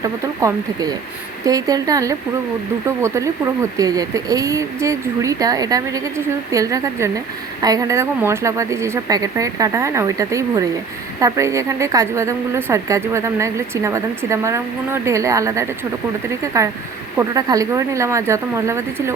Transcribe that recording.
বোতল কম থেকে যায়। তো এই তেলটা আনলে পুরো দুটো বোতলই পুরো ভর্তি হয়ে যায়। তো এই যে ঝুড়িটা, এটা আমি রেখেছি শুধু তেল রাখার জন্যে। আর এখানটা দেখো মশলাপাতি যেসব প্যাকেট ফ্যাকেট কাটা হয় না, ওইটাতেই ভরে যায়। তারপরে এই যে এখানটায় কাজু বাদামগুলো, সরি কাজু বাদাম না, এগুলো চীনা বাদামগুলো ঢেলে আলাদা একটা ছোটো কৌটোতে রেখে কৌটোটা খালি করে নিলাম। আর যত মশলাপাতি ছিল।